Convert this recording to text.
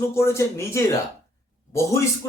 করেছে নিজেরা। বহু স্কুল।